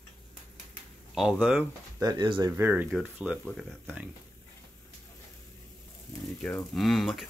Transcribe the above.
Although, that is a very good flip. Look at that thing. There you go. Look at